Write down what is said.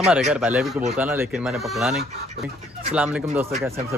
हमारे घर पहले भी कबूतर ना, लेकिन मैंने पकड़ा नहीं। अस्सलाम वालेकुम दोस्तों, कैसे हैं?